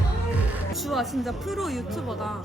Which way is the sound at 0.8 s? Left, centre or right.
Centre.